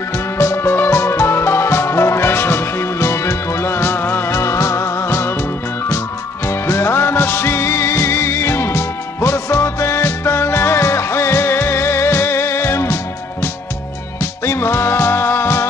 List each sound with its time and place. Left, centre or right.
0.4 s music: left
4.4 s music: left
6.4 s music: left